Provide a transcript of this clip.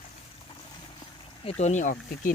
ไอ้ตัวนี้ออกจะกิน